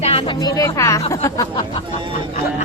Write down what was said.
จารย์ทางนี้ด้วยค่ะ